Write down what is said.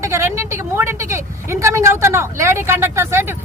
2ంటికి 3ంటికి incoming అవుతున్నాం. Lady conductors ఏంటి?